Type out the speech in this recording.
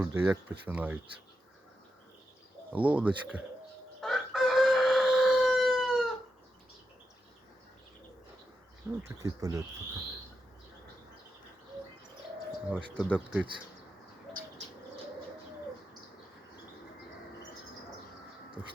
Як починається. Лодочка. Ну, такий польот поки. Ось туди птиця.